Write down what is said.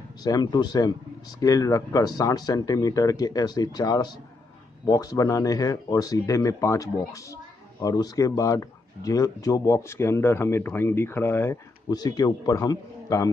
Same to same scale रखकर 60 centimetre के ऐसे 4 बॉक्स बनाने हैं और सीधे में 5 बॉक्स। और उसके बाद जो बॉक्स के अंदर हमें ड्राइंग दिख रहा है उसी के ऊपर हम काम।